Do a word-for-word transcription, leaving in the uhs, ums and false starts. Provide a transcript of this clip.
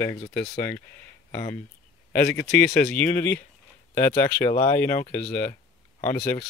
Things with this thing. Um, as you can see, it says Unity. That's actually a lie, you know, 'cause uh, Honda Civics.